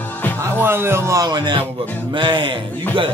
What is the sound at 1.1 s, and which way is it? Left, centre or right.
Speech, right.